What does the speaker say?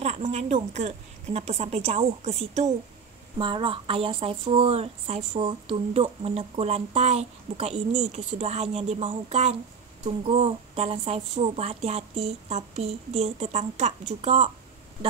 Mengandung ke? Kenapa sampai jauh ke situ? Marah ayah Saiful. Saiful tunduk menekul lantai. Bukan ini kesudahan yang dia mahukan. Sungguh, dalam Saiful berhati-hati, tapi dia tertangkap juga. Dah.